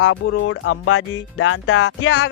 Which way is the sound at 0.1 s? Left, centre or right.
Left.